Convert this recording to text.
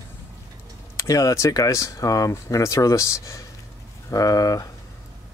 Yeah, that's it, guys. I'm gonna throw this.